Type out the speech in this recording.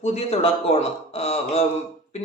പുതിയ തുടക്കമാണ്. പിന്നെ.